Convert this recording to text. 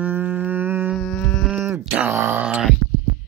Die.